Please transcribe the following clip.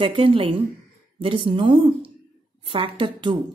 Second line, there is no factor 2.